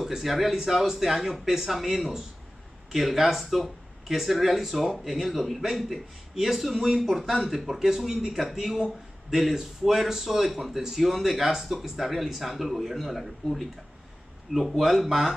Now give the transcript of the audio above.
Que se ha realizado este año pesa menos que el gasto que se realizó en el 2020. Y esto es muy importante porque es un indicativo del esfuerzo de contención de gasto que está realizando el gobierno de la República, lo cual va